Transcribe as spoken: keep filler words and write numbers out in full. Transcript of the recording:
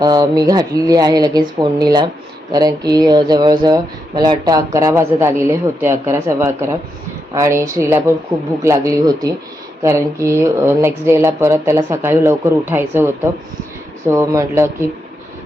मी घातलेली आहे लगेच फोडणीला, कारण की जवळजवळ मला वाटतं अकरा वाजत आलेले होते, अकरा सव्वा अकरा. आणि श्रीला पण खूप भूक लागली होती, कारण की नेक्स्ट डेला परत त्याला सकाळी लवकर उठायचं होतं. सो म्हटलं की.